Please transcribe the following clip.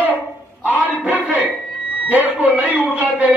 आज फिर से देश को नई ऊर्जा देने।